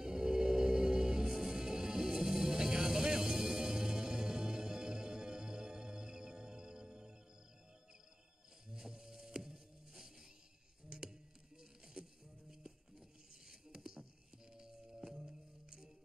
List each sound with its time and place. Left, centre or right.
0.0 s music: right
8.6 s music: centre
10.9 s a sound: right
13.7 s music: centre